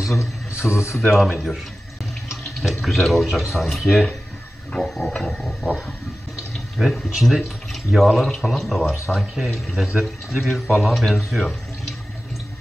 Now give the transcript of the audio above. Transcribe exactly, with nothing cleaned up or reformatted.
Sızısı devam ediyor. Pek güzel olacak sanki. Oh oh oh oh oh. Evet, içinde yağları falan da var. Sanki lezzetli bir balığa benziyor.